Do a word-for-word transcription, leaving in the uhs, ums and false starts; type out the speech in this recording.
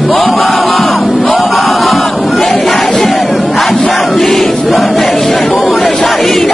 Obama, Obama, take action, action please protection. خون شهید.